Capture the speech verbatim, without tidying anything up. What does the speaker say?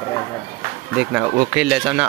देखना वो खेल रहे सब ना।